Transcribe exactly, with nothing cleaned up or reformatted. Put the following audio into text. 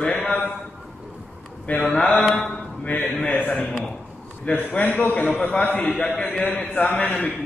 Problemas, pero nada me, me desanimó. Les cuento que no fue fácil, ya que el día de mi examen en mi